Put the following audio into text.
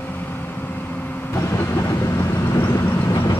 (no speech)